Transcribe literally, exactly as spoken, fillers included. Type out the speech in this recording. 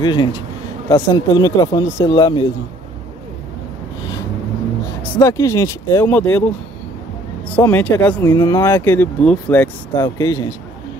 Viu, gente? Tá sendo pelo microfone do celular mesmo. Isso daqui, gente, é o modelo somente a gasolina, não é aquele Blue Flex, tá ok, gente?